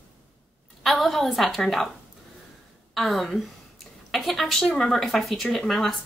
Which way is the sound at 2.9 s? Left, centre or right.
Centre.